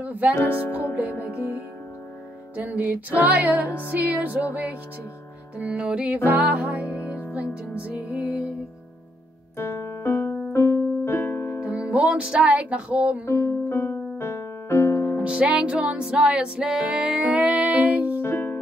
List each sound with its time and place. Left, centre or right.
0.0 s music: right
0.5 s music: left
2.5 s music: right
9.6 s music: left
11.6 s music: centre
13.2 s music: left
15.1 s music: centre
18.2 s music: left